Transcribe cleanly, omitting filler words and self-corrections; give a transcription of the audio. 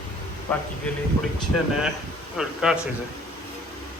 પાકી ગયેલી થોડીક છે ને થોડીક કાચી છે.